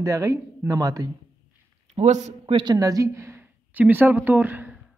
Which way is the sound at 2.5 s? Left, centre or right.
Right.